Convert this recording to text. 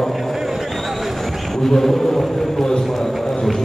Cuyo abuelo materno es Maracanazo.